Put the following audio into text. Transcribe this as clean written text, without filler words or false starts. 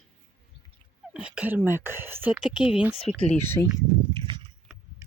Кермек. Все-таки він світліший.